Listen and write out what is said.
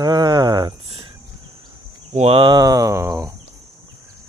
That. Wow.